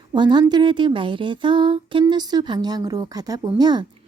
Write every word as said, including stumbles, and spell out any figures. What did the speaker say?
백 마일에서 캠루스 방향으로 가다 보면.